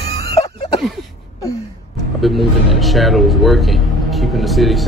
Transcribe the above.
I've been moving in the shadows, working, keeping the city.